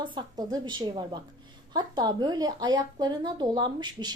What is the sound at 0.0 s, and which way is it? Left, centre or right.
A woman's voice, centre.